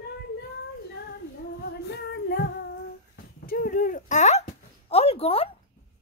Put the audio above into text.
La, la, la, la, la. Ah, all gone?